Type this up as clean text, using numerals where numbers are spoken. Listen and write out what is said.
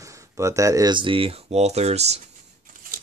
But that is the Walthers.